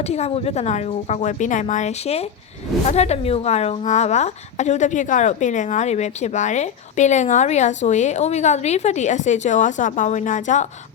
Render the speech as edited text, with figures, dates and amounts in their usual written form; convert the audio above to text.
ထိခိုက်မှုပြဿနာတွေကိုကာကွယ်ပေးနိုင်ပါတယ်ရှင်။နောက်ထပ်တစ်မျိုးကတော့ငါးပါ။အထူးသဖြင့်ကတော့ပင်လယ်ငါးတွေပဲဖြစ်ပါတယ်။ပင်လယ်ငါးတွေကဆိုရင် omega 3 fatty acid ကြွယ်ဝစွာပါဝင်တာကြောင့်